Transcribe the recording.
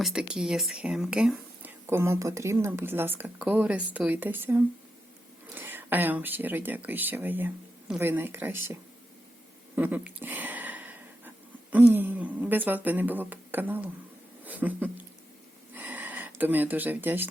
Ось такі є схемки. Кому потрібно, будь ласка, користуйтеся. А я вам щиро дякую, що ви є. Ви найкращі. Ні, без вас би не було б каналу. Тому я дуже вдячна.